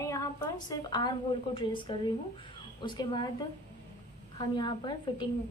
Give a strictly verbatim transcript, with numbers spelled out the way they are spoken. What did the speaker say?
यहाँ पर सिर्फ आर्म होल को ट्रेस कर रही हूँ। उसके बाद हम यहाँ पर फिटिंग।